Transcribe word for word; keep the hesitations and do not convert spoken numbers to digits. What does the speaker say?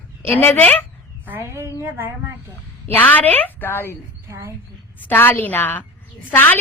என்னது? வரலைன்னா வரமாட்டேன். யாரு? ஸ்டாலின். ஸ்டாலினா? ஸ்டாலின்.